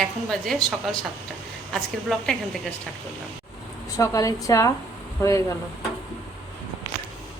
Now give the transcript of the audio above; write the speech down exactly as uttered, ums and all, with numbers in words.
এখন বাজে সকাল সাতটা। আজকের ব্লগটা এখান থেকে স্টার্ট করলাম। সকালে চা হয়ে গেল।